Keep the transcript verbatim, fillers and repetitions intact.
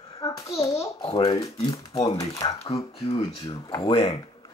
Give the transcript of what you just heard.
大きい？これいっぽんでひゃくきゅうじゅうごえん。